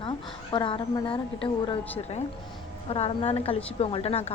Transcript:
ஒரு அரை மணி நேரம் கிட்ட ஊற வச்சிடுறேன். ஒரு அரை மணி நேரம் கழிச்சு இப்போ உங்கள்கிட்ட நான்.